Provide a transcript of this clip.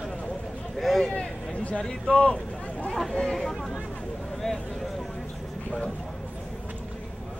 Chicharito.